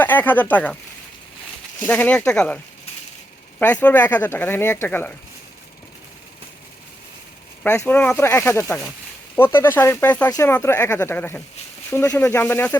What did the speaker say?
1000 টাকা। দেখেন এই একটা কালার, প্রাইস পড়বে 1000 টাকা। দেখেন এই একটা কালার, প্রাইস পড়বে মাত্র 1000 টাকা। প্রত্যেকটা শাড়ির প্রাইস থাকছে মাত্র 1000 টাকা। দেখেন সুন্দর সুন্দর জামদানি আছে।